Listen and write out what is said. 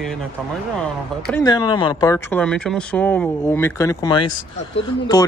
Né? Tá manjando. Vai aprendendo, né, mano? Particularmente eu não sou o mecânico mais todo mundo.